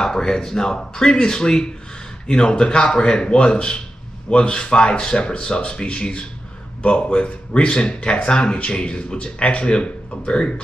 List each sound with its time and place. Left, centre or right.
0.0 s speech: centre